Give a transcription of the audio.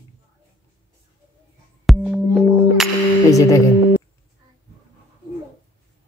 এই যে দেখেন।